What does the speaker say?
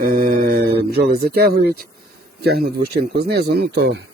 Бджоли затягують, тягнуть вощинку знизу, ну то.